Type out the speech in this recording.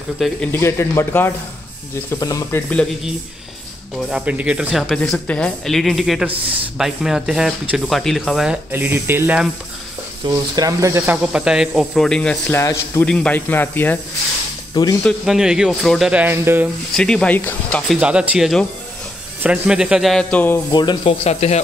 सकते हैं integrated mud guard जिसके ऊपर नंबर प्लेट भी लगेगी। और आप इंडिकेटर्स यहाँ पे देख सकते हैं, LED indicators bike में आते हैं, पीछे डुकाटी लिखा हुआ है, LED tail lamp. तो स्क्रैम्बलर जैसा आपको पता है एक off roading slash touring bike में आती है। टूरिंग तो इतना नहीं होगी, off roader and city bike काफ़ी ज़्यादा अच्छी है। जो फ्रंट में देखा जाए तो गोल्डन फोक्स आते हैं।